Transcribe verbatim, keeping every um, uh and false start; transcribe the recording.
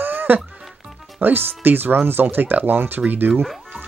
At least these runs don't take that long to redo.